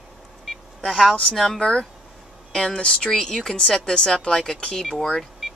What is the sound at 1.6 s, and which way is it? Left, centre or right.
Speech, centre.